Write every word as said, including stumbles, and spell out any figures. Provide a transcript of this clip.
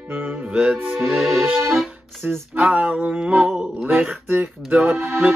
וועט'ס נישט, ס'איז אלעמאל ליכטיג דארט.